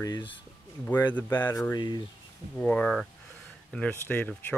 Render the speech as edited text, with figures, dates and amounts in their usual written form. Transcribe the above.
Where the batteries were in their state of charge.